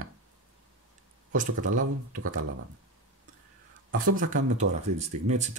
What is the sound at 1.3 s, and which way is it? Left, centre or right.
Speech, right.